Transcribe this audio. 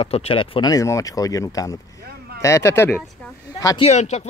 Ott se lett volna. Nézem a macska, hogy jön utánad. Te eteted őt? Hát jön, csak.